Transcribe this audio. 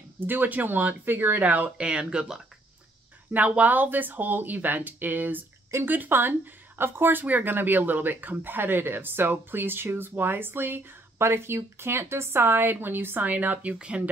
Do what you want, figure it out, and good luck. Now, while this whole event is in good fun, of course, we are going to be a little bit competitive, so please choose wisely. But if you can't decide when you sign up, you can